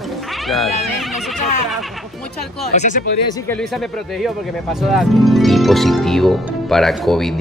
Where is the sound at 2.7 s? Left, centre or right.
Left.